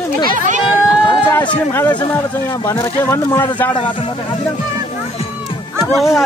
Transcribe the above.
Ice cream खाँदैछौँ अब चाहिँ यहाँ भनेर के भन्नु, मलाई त जाडो भएको छ, म त खाँदिनँ।